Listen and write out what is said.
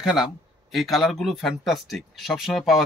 দেখালাম এই কালারগুলো ফ্যান্টাস্টিক, সবসময় পাওয়া।